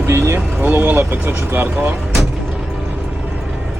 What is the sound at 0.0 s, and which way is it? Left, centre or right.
Vehicle, right.